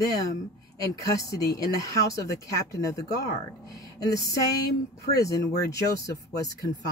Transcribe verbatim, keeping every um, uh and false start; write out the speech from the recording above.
Them in custody in the house of the captain of the guard, in the same prison where Joseph was confined.